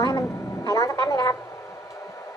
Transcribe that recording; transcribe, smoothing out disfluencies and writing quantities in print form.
ให้มันหายร้อนสักแป๊บนึงนะครับ